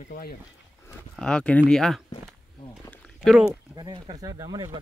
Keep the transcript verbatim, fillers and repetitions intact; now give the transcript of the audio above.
Kawayan. Ah, kini niya. Oh. Pero Kani ang karsada man.